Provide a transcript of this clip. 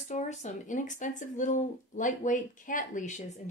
Store some inexpensive little lightweight cat leashes and